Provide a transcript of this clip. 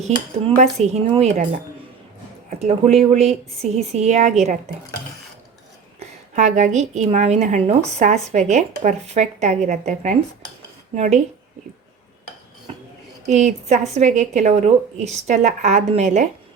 ತುಂಬ ಸಿಹಿನೂ ಇರಲ್ಲ, ಅಥವಾ ಹುಳಿ ಹುಳಿ ಸಿಹಿ ಸಿಹಿಯಾಗಿರತ್ತೆ. ಹಾಗಾಗಿ ಈ ಮಾವಿನ ಹಣ್ಣು ಸಾಸಿವೆಗೆ ಪರ್ಫೆಕ್ಟ್ ಆಗಿರತ್ತೆ ಫ್ರೆಂಡ್ಸ್. ನೋಡಿ, ಈ ಸಾಸಿವೆಗೆ ಕೆಲವರು ಇಷ್ಟೆಲ್ಲ ಆದಮೇಲೆ.